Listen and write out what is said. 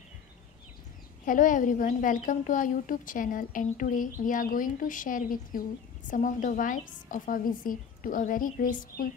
Hello everyone, welcome to our YouTube channel, and today we are going to share with you some of the vibes of our visit to a very graceful